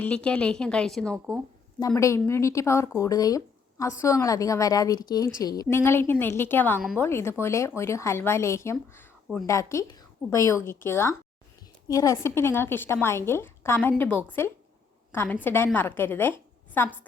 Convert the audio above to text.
നെല്ലിക്ക ലേഹ്യം കഴിച്ചു നോക്കൂ. നമ്മുടെ ഇമ്മ്യൂണിറ്റി പവർ കൂടുകയും അസുഖങ്ങളധികം വരാതിരിക്കുകയും ചെയ്യും. നിങ്ങളിനി നെല്ലിക്ക വാങ്ങുമ്പോൾ ഇതുപോലെ ഒരു ഹൽവ ലേഹ്യം ഉണ്ടാക്കി ഉപയോഗിക്കുക. ഈ റെസിപ്പി നിങ്ങൾക്ക് ഇഷ്ടമായെങ്കിൽ കമൻറ്റ് ബോക്സിൽ കമൻറ്റ്സ് ഇടാൻ മറക്കരുതേ. സബ്സ്ക്രൈബ്.